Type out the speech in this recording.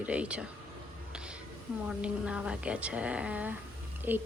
રહી છે. મોર્નિંગના વાગ્યા છે. 8.